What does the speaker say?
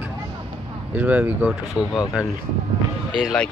This is where we go to Thorpe Park, and it's like.